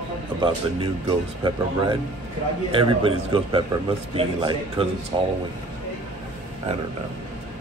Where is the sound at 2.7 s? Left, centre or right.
Centre.